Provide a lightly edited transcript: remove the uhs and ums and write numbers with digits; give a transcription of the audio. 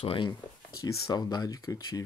Só, hein? Que saudade que eu tive.